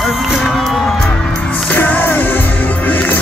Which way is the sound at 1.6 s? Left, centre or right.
Left.